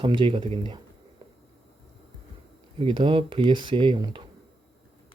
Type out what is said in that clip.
3J가 되겠네요. 여기다 VS의 0도.